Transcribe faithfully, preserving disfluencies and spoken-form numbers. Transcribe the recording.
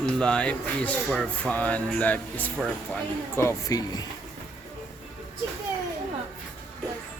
Life is for fun. Life is for fun. Coffee. Chicken!